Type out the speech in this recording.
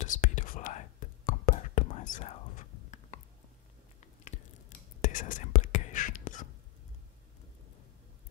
The speed of light compared to myself. This has implications.